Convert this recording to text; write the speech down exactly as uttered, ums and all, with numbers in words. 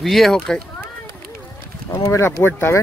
Viejo que... Vamos a ver la puerta, a ver.